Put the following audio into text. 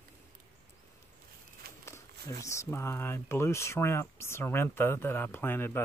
There's my blue shrimp Cerinthe that I planted by